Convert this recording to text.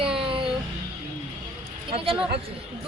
তিনি যেন।